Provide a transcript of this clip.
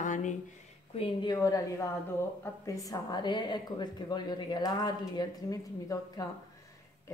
Quindi ora li vado a pesare, ecco perché voglio regalarli, altrimenti mi tocca.